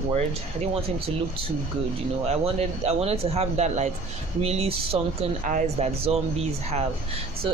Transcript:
Word. I didn't want him to look too good, you know. I wanted to have that like really sunken eyes that zombies have. So.